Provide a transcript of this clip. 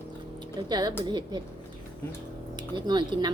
แล้วเจ้าแล้วบ่ได้เฮ็ดเผ็ด เล็กน้อยกินน้ำ